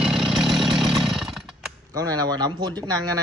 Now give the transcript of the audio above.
Con này là hoạt động full chức năng anh.